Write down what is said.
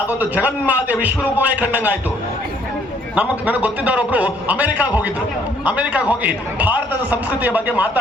ಅದೊಂದು ಜಗನ್ಮಾತೆ ವಿಶ್ವರೂಪವೇ ಕಂಡಂಗಾಯ್ತು. ನನಗೆ ಗೊತ್ತಿದ್ದವರೊಬ್ರು ಅಮೆರಿಕಾಗ್ ಹೋಗಿದ್ರು. ಅಮೆರಿಕಾಗ್ ಹೋಗಿ ಭಾರತದ ಸಂಸ್ಕೃತಿಯ ಬಗ್ಗೆ.